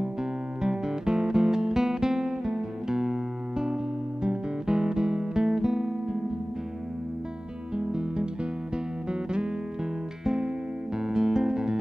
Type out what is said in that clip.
(no speech)